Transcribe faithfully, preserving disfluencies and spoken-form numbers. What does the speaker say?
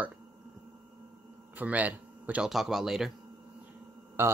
From Red, which I'll talk about later. Uh,